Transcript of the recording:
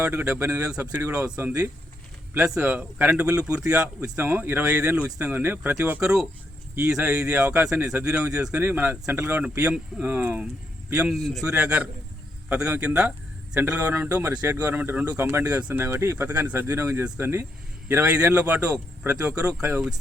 78,000 subsidy కూడా వస్తుంది. Plus current bill పూర్తిగా ఉచితము, 25 ఏళ్ళు ఉచితంగా ఉంది. ప్రతి ఒక్కరూ ఇది అవకాశాన్ని సద్వినియోగం చేసుకుని మన central government PM Surya Ghar పథకం కింద సెంట్రల్ గవర్నమెంట్ మరి స్టేట్ గవర్నమెంట్ రెండు కంబైన్డ్గా ఇస్తున్నాయి కాబట్టి ఈ పథకాన్ని సద్వినియోగం చేసుకొని 25 ఏళ్ళ పాటు ప్రతి ఒక్కరూ ఉచిత.